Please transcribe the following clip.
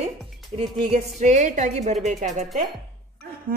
ಈ ರೀತಿ ಹೀಗೆ ಸ್ಟ್ರೇಟಾಗಿ ಬರಬೇಕಾಗತ್ತೆ.